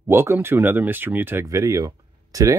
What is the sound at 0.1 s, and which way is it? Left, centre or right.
Speech, right.